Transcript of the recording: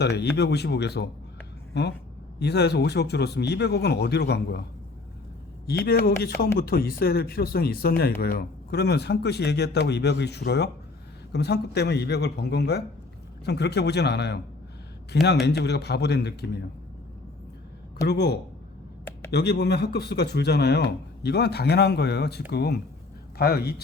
달에 250억에서 이사에서 50억 줄었으면 200억은 어디로 간 거야? 200억이 처음부터 있어야 될 필요성이 있었냐 이거예요. 그러면 상끝이 얘기했다고 200억이 줄어요? 그럼 상급 때문에 200억을 번 건가요? 전 그렇게 보진 않아요. 그냥 왠지 우리가 바보 된 느낌이에요. 그리고 여기 보면 학급수가 줄잖아요. 이건 당연한 거예요. 지금 봐요.